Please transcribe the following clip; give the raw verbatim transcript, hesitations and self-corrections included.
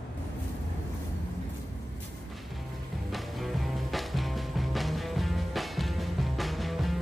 (no speech)